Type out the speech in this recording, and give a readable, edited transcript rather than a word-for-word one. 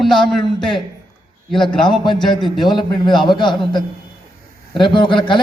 ఆమె ఉంటే ఇలా గ్రామ పంచాయతీ డెవలప్మెంట్ మీద అవగాహన ఉంటుంది. రేపు ఒక.